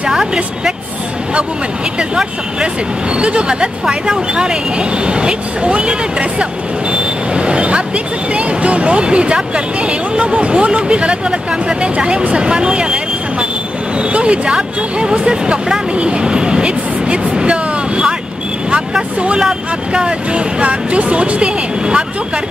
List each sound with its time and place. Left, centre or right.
0.1 s speech: centre
2.0 s speech: centre
6.9 s vehicle: centre
8.4 s speech: right
19.9 s speech: centre